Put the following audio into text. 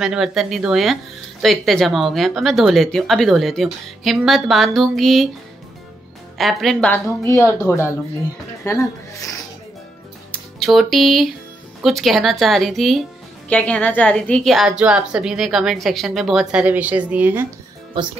मैंने बर्तन नहीं धोए हैं तो इतने जमा हो गए हैं, पर मैं धो लेती हूँ, अभी धो लेती हूँ। हिम्मत बांधूंगी, एप्रन बांधूंगी और धो डालूंगी, है ना। छोटी कुछ कहना चाह रही थी, क्या कहना चाह रही थी कि आज जो आप सभी ने कमेंट सेक्शन में बहुत सारे विशेष दिए हैं उसके।